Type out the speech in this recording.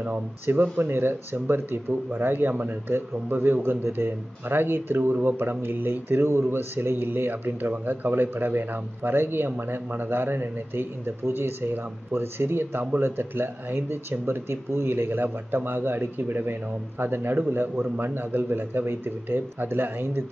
சிவப்பு நிற செம்பருத்தி பூ வராகி அம்மனுக்கு ரொம்பவே உகந்தது. வராகி திருவுருவ படம் இல்லை, திருவுருவ சிலை இல்லை அப்படின்றவங்க கவலைப்பட வேணாம். வராகி அம்மனை மனதார நினைத்து இந்த பூஜையை செய்யலாம். ஒரு சிறிய தாம்பூலத்தட்டில் 5 செம்பருத்தி பூ இலைகளை வட்டமாக அடுக்கி விட வேணும். அதன் நடுவில் ஒரு மண் அகல் விளக்கை வைத்துவிட்டு அதில் 5